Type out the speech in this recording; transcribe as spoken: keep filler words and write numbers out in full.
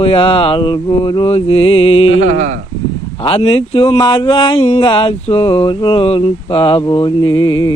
দয়াল গুরুজি, আমি তোমার রাঙ্গা চরণ পাবনি।